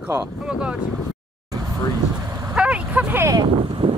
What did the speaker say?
Car. Oh my god. Freezing. Hurry, come here.